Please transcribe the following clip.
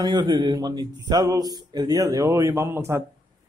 Amigos de Desmonetizados, el día de hoy vamos a